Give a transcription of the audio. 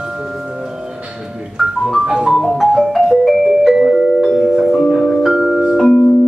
(no speech)